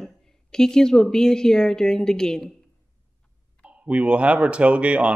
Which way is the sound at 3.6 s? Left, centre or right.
Right.